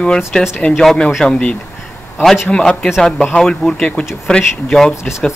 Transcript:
Viewers, test and job में खुशामदीद। आज हम आपके साथ बहावलपुर के कुछ fresh jobs discuss.